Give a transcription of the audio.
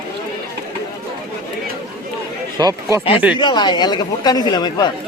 সব কসমেটিক। এলাকা ফুটকা নিছিলাম একবার।